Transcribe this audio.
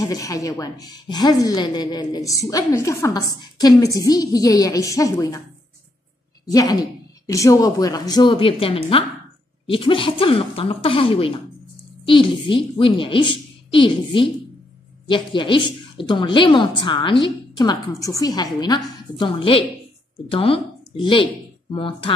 هذا الحيوان؟ هذا السؤال نلقاه في النص. كلمة vit هي يعيش، ها وينه؟ يعني الجواب وين راه؟ الجواب يبدا منا يكمل حتى للنقطة، النقطة ها هي وينه؟ Il vit، وين يعيش؟ Il vit، ياك يعيش dans les montagnes، كما راكم تشوفي ها هي وينه؟ Dans les montagnes.